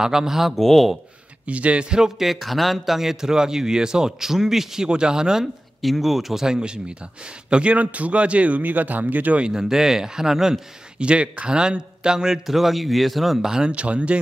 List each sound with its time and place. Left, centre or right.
0.0 s speech: centre
1.5 s speech: right
5.8 s a man's voice: centre; by 9.4 s right
9.4 s speech: centre
11.0 s speech: right
13.7 s a man's voice: right